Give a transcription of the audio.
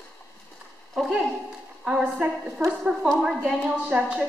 Okay, our first performer, Daniel Shevchik.